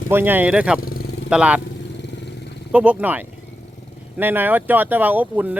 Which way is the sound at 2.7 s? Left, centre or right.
Centre.